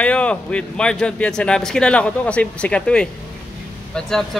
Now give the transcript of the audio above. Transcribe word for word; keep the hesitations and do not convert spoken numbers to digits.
Tayo with Marjon Piencenaves. Kilala ko to kasi sikat to eh. What's up sa